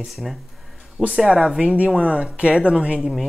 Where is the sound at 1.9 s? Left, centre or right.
Right.